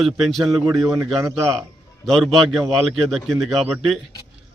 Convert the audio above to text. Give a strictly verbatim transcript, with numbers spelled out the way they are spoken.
పెన్షన్లు కూడా ఇవ్వని ఘనత, దౌర్భాగ్యం వాళ్ళకే దక్కింది కాబట్టి.